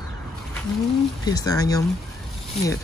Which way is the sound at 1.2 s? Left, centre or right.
Centre.